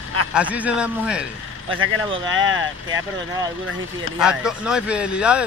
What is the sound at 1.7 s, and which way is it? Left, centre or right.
Speech, right.